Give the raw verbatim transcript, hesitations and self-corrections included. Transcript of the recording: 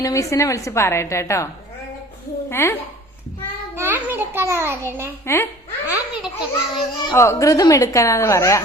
മിസ്സിനെ വിളിച്ച് പറയട്ടെ കേട്ടോ. ഏ ഏ ഓ, ഘൃതു മിടുക്കനാന്ന് പറയാ.